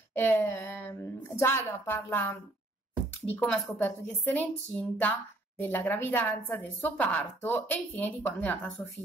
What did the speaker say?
Giada parla di come ha scoperto di essere incinta, della gravidanza, del suo parto e infine di quando è nata sua figlia.